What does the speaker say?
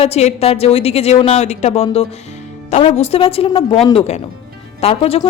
পাচ্ছি এর তার যে ওইদিকে যেও না, ওই দিকটা বন্ধ। তা আমরা বুঝতে পারছিলাম না বন্ধ কেন। তারপর যখন